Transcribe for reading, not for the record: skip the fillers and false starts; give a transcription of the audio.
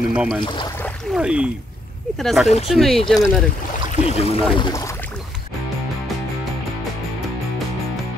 Moment. No i teraz kończymy i idziemy na ryby. Idziemy na ryby.